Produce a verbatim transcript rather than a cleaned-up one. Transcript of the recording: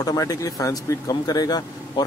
Automatically fan speed कम करेगा और।